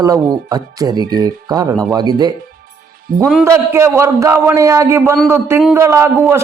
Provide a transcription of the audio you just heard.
ಹಲವು ಅಚ್ಚರಿಗೆ ಕಾರಣವಾಗಿದೆ. ಗುಂದಕ್ಕೆ ವರ್ಗಾವಣೆಯಾಗಿ ಬಂದು ತಿಂಗಳಾಗುವ.